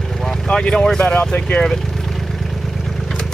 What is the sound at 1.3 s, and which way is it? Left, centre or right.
Speech, left.